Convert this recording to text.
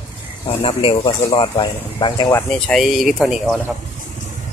นับเร็วก็รอดไปนะครับบางจังหวัดนี่ใช้อิเล็กทรอนิกส์เอานะครับ